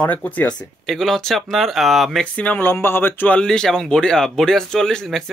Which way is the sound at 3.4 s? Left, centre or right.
Centre.